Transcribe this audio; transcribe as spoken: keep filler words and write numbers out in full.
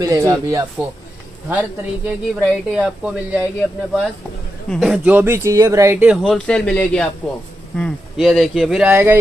मिलेगा अभी आपको हर तरीके की वैरायटी आपको मिल जाएगी अपने पास, जो भी चाहिए वैरायटी होलसेल मिलेगी आपको। हम्म। ये देखिए फिर आएगा।